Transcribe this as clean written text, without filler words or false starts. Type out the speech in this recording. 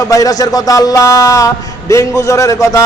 ভাইরাসের কথা আল্লাহ, ডেঙ্গু জ্বরের কথা।